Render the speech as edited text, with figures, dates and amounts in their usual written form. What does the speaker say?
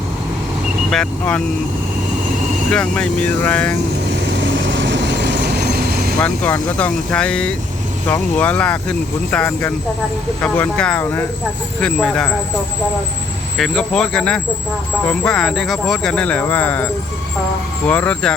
แบตอ่อน เครื่องไม่มีแรง วันก่อนก็ต้องใช้สองหัวลากขึ้นขุนตาลกัน ขบวน9นะ ขึ้นไม่ได้ เห็นเขาโพสต์กันนะ ผมก็อ่านที่เขาโพสต์กันนั่นแหละว่า หัวรถจักร